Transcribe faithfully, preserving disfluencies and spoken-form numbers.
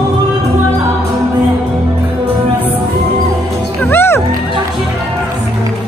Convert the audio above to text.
Woohoo!